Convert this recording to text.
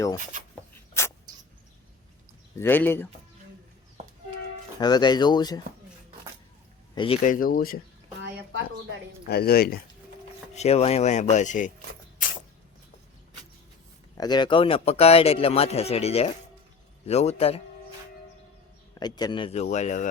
જોવું, જોઈ લીધું. હવે કઈ જોવું છે? હજી કઈ જોવું છે? હા, એક પાટો ઉડાડે એવું. હા, જોઈ લે. છે વાંહે વાંહે બસ. એ અગર કહું ને પકાડ એટલે માથે ચડી જાય. જોવું તારે? અત્યારે નથી જોવું, હાલ હવે.